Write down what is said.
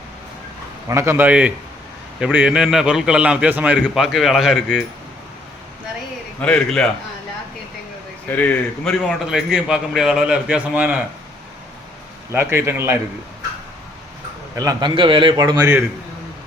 வணக்கம் தாயே. எப்படி என்னென்ன பொருட்கள் எல்லாம் வித்தியாசமாக இருக்குது? பார்க்கவே அழகாக இருக்குது. நிறைய இருக்கு. நிறைய இருக்கு இல்லையா? லாக் ஐட்டங்கள் இருக்கு. சரி, குமரி மாவட்டத்தில் எங்கேயும் பார்க்க முடியாத அளவில் வித்தியாசமான லாக் ஐட்டங்கள்லாம் இருக்குது. எல்லாம் தங்க வேலைப்பாடு மாதிரியே இருக்குது.